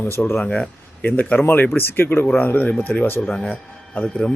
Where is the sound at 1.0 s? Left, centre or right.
Left.